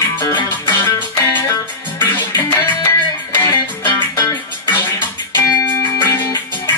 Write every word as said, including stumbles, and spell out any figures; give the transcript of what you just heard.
(no speech)